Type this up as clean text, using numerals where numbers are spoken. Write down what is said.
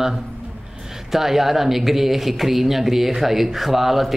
Taj jaram je grijeh i krivnja grijeha i hvala ti.